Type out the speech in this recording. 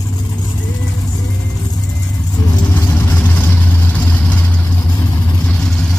(no speech)